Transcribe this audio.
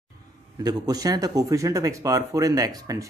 देखो question है the coefficient of x power 4 in the expansion।